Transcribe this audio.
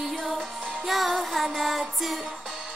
を矢を放つ。